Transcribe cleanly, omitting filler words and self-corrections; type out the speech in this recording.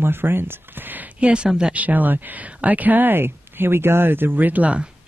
My friends. Yes, I'm that shallow. Okay, here we go, The Riddler.